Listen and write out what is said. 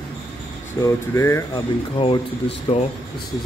So today I've been called to the store. This is